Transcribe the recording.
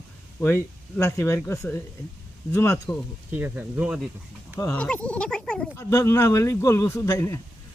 ওই লাথি বাড়ির কাছে জমা থো। ঠিক আছে, আমি জমা দিতেছি। হ্যাঁ। না বলি গল্প শুধাই না।